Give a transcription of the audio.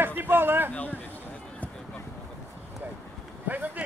Die bal, hè? Geef hem.